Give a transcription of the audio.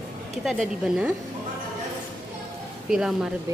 Kita ada di mana? Villa Marbella.